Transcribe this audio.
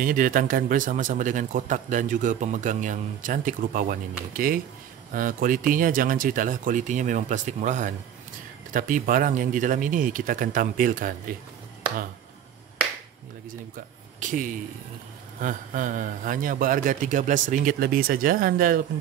Ini didatangkan bersama-sama dengan kotak dan juga pemegang yang cantik rupawan ini, okey. Kualitinya jangan ceritalah, kualitinya memang plastik murahan. Tetapi barang yang di dalam ini kita akan tampilkan. Ini lagi sini buka. Okey. Hanya berharga RM13 lebih saja anda.